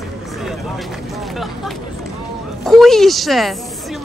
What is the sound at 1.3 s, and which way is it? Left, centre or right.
Vehicle, centre.